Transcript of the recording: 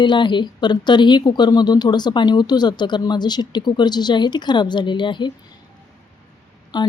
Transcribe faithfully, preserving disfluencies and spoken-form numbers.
आहे, पण तरीही कुकरमधून थोडंसं पाणी उतू जातं, कारण माझी शिट्टी कुकरची जी आहे ती खराब झालेली आहे. आणि.